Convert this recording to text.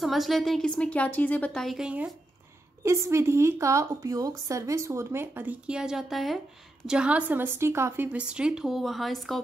समझ लेते हैं कि इसमें क्या चीज़ें बताई गई हैं। इस विधि का उपयोग सर्वे शोध में अधिक किया जाता है। जहां समष्टि काफ़ी विस्तृत हो वहां इसका।